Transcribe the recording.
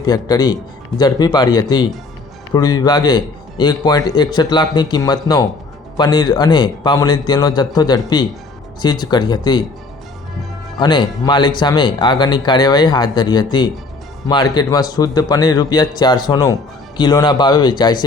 Factory ઝડપી પાડી હતી. ફૂડ વિભાગે 1.61 લાખની કિંમતનો પનીર અને પામોલીન તેલનો જથ્થો ઝડપી સીઝ કરી હતી અને માલિક સામે આગળની કાર્યવાહી હાથ ધરી હતી. માર્કેટમાં શુદ્ધ પનીર રૂપિયા 400નું કિલોના ભાવે વેચાય છે.